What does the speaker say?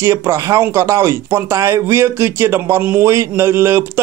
ជាប្រហោងក៏ដោយ ប៉ុន្តែវាគឺជាតំបន់មួយនៅលើផ្ទៃ។